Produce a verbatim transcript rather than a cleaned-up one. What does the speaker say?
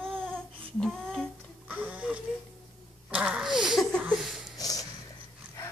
Do, do, do, do, do.